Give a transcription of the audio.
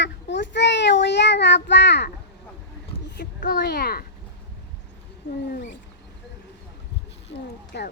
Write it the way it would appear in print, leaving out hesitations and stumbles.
옷을 올라가봐. 있을 거야. 응. 응.